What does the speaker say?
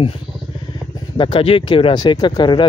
La calle Quebraseca, carrera